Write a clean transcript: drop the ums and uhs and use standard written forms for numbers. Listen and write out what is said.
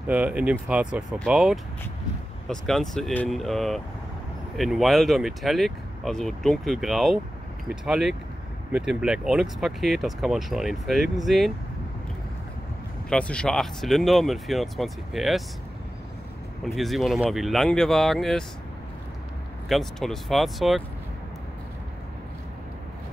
In dem Fahrzeug verbaut. Das Ganze in Wilder Metallic, also dunkelgrau Metallic mit dem Black Onyx Paket. Das kann man schon an den Felgen sehen. Klassischer 8-Zylinder mit 420 PS. Und hier sehen wir nochmal, wie lang der Wagen ist. Ganz tolles Fahrzeug.